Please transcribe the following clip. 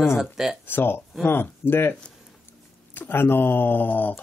ださって。そう。うん。で、